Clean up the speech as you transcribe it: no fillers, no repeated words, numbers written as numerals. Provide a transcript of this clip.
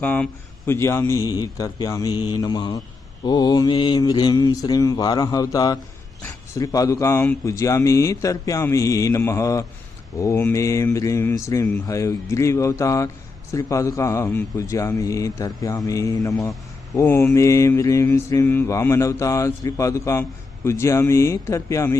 पूजयामि तर्पयामि नमः। ॐ ऐं ह्रीं श्रीं वाराह अवतार श्रीपादुकां पूजयामि तर्पयामि नमः। ॐ ऐं ह्रीं श्रीं हयग्रीव अवतार श्रीपादुकां पूजयामि तर्पयामि नमः। ॐ ऐं ह्रीं श्रीं वामन अवतार श्रीपादुकां पूजयामि तर्पयामि।